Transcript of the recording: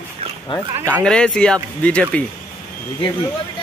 कांग्रेस या BJP? BJP.